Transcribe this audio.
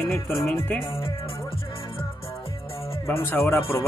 Actualmente. Vamos ahora a probar.